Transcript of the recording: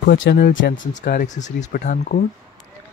Our channel Jensons Car Accessories Pathankot.